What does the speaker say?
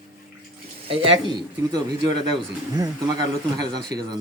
এই একই, তুমি তো ভিডিওটা দেখছি, তোমাকে আর নতুন হারে জান শিখে যান।